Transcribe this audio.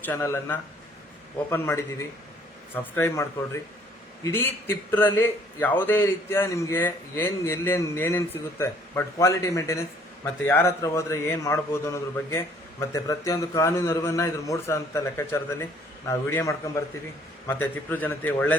ಚಾನಲನ್ನು ಓಪನ್ ಮಾಡಿದ್ದೀವಿ, ಸಬ್ಸ್ಕ್ರೈಬ್ ಮಾಡ್ಕೊಳ್ರಿ. ಇಡೀ ತಿಪ್ಟೂರಲ್ಲಿ ಯಾವುದೇ ರೀತಿಯ ನಿಮಗೆ ಏನು ಎಲ್ಲೇನು ಏನೇನು ಸಿಗುತ್ತೆ, but quality maintenance ಮತ್ತು ಯಾರ ಹತ್ರ ಹೋದ್ರೆ ಏನು ಮಾಡ್ಬೋದು ಅನ್ನೋದ್ರ ಬಗ್ಗೆ ಮತ್ತು ಪ್ರತಿಯೊಂದು ಕಾನೂನು ಅರಿವನ್ನು ಇದ್ರ ಮೂಡಿಸೋ ಅಂತ ಲೆಕ್ಕಾಚಾರದಲ್ಲಿ ನಾವು ವಿಡಿಯೋ ಮಾಡ್ಕೊಂಡ್ ಬರ್ತೀವಿ. ಮತ್ತು ತಿಪಟೂರು ಜನತೆ ಒಳ್ಳೆ.